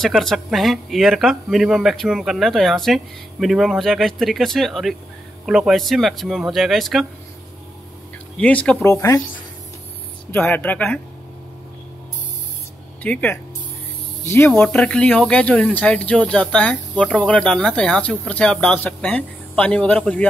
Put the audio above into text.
से कर सकते हैं। एयर का मिनिमम मैक्सिमम करना है तो यहाँ से मिनिमम हो जाएगा इस तरीके से और क्लॉकवाइज से मैक्सिमम हो जाएगा इसका। ये इसका प्रोप है जो हाइड्रा का है, ठीक है। ये वाटर के लिए हो गया, जो इनसाइड जो जाता है वाटर वगैरह डालना है तो यहाँ से ऊपर से आप डाल सकते हैं पानी वगैरह कुछ भी।